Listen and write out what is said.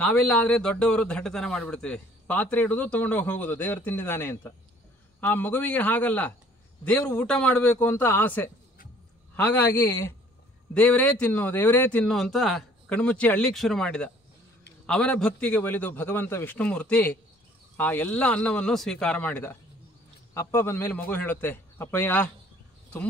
ನಾವೆಲ್ಲ ಆದರೆ ದೊಡ್ಡವರು ದಡ್ಡತನ ಮಾಡಿಬಿಡ್ತೀವಿ, ಪಾತ್ರೆ ಇಡುವುದು ತೊಗೊಂಡೋಗಿ ಹೋಗೋದು, ದೇವರು ತಿಂದಿದ್ದಾನೆ ಅಂತ. ಆ ಮಗುವಿಗೆ ಹಾಗಲ್ಲ, ದೇವರು ಊಟ ಮಾಡಬೇಕು ಅಂತ ಆಸೆ, ಹಾಗಾಗಿ ದೇವರೇ ತಿನ್ನು ದೇವರೇ ತಿನ್ನು ಅಂತ ಕಣ್ಮುಚ್ಚಿ ಅಳ್ಳಿಕ್ಕೆ ಶುರು ಮಾಡಿದ. ಅವನ ಭಕ್ತಿಗೆ ಒಲಿದು ಭಗವಂತ ವಿಷ್ಣುಮೂರ್ತಿ ಆ ಎಲ್ಲ ಅನ್ನವನ್ನು ಸ್ವೀಕಾರ ಮಾಡಿದ. ಅಪ್ಪ ಬಂದ ಮೇಲೆ ಮಗು ಹೇಳುತ್ತೆ, ಅಪ್ಪಯ್ಯ ತುಂಬ